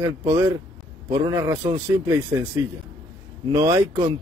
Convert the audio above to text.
El poder por una razón simple y sencilla. No hay